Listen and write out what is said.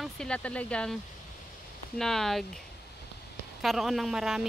Sila talagang nagkaroon ng maraming.